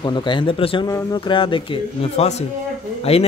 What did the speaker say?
Cuando caes en depresión no creas de que no es fácil. Ahí.